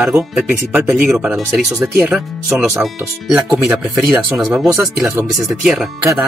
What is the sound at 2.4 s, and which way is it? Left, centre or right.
Speech, right.